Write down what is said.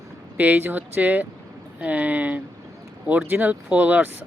Page হচ্ছে original followers.